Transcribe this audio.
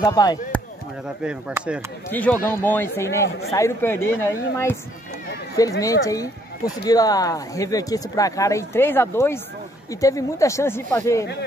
Papai. Bom, JP, meu parceiro. Que jogão bom esse aí, né? Saíram perdendo aí, mas felizmente aí conseguiram reverter esse placar aí 3-2 e teve muita chance de fazer.